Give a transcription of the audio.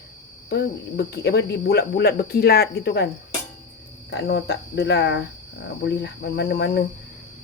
Apa di bulat-bulat berkilat gitu kan. Kak Noh tak adalah. Ha, bolehlah mana-mana.